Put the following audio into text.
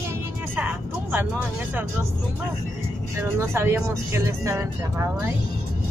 Ahí en esa tumba, ¿no? En esas dos tumbas, pero no sabíamos que él estaba enterrado ahí.